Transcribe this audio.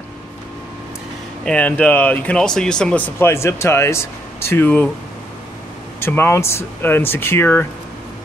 And you can also use some of the supply zip ties to mount and secure.